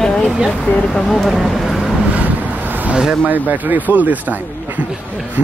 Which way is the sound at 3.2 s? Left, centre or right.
Right.